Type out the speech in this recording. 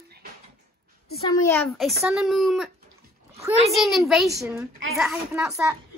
This time we have a Sun and Moon Crimson Invasion. Is that how you pronounce that?